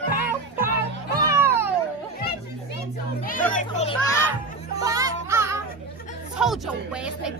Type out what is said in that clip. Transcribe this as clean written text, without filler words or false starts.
Told your ass they